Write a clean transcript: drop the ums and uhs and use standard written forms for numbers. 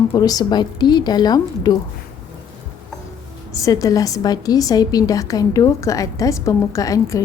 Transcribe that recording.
Campur sebati dalam dough. Setelah sebati, saya pindahkan dough ke atas permukaan.